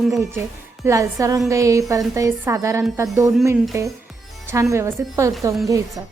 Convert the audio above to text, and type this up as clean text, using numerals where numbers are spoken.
घ्यायचे. लालसर रंग येईपर्यंत साधारणतः 2 मिनटे छान व्यवस्थित परतवून घ्यायचं.